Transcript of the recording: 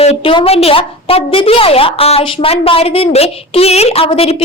ഏറ്റവും വലിയ പദ്ധതിയായ ആയുഷ്മാൻ ഭാരതിന്റെ കീഴിൽ.